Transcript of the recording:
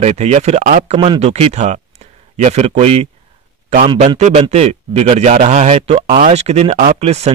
रहे थे या फिर आपका मन दुखी था या फिर कोई काम बनते बनते बिगड़ जा रहा है, तो आज के दिन आपके लिए।